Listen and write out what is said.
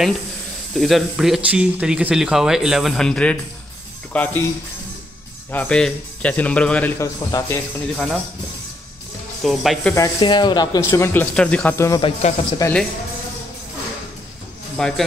तो इधर बड़ी अच्छी तरीके से लिखा हुआ है 1100 डुकाटी। यहाँ पे जैसे नंबर वगैरह लिखा हुआ है उसको हटाते हैं, इसको नहीं दिखाना। तो बाइक पे बैठते हैं और आपको इंस्ट्रूमेंट क्लस्टर दिखाता हूँ मैं बाइक का। सबसे पहले बाइक का।